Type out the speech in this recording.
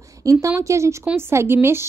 Então, aqui a gente consegue mexer.